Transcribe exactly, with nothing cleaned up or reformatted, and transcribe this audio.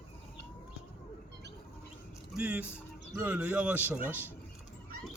Biz böyle yavaş yavaş.